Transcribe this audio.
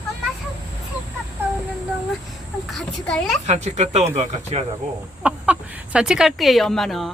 엄마 산책 갔다 오는 동안 같이 갈래? 산책 갔다 온 동안 같이 가자고. 산책할 거예요, 엄마는.